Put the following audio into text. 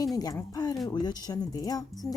는 양파를 올려주셨는데요.